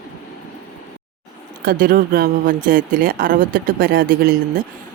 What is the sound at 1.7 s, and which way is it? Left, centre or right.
Speech, right.